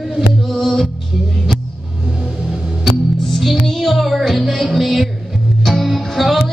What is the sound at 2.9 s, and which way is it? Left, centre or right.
Music, centre.